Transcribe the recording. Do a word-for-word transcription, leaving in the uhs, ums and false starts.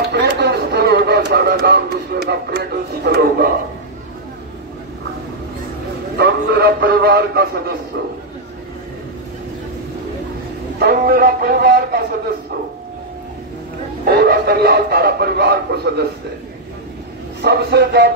पर्यटन स्थल होगा, साडा गांव विश्व का पर्यटन स्थल होगा। तुम मेरा परिवार का सदस्य हो, तुम मेरा परिवार का सदस्य हो और असरलाल तारा परिवार को सदस्य है। सबसे ज्यादा।